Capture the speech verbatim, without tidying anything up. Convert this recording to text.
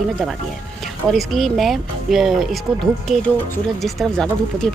में दबा दिया है। और इसकी मैं इसको धूप के जो सूरज जिस तरफ ज़्यादा धूप होती है।